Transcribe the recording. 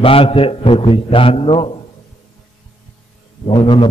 Base per quest'anno. Noi non.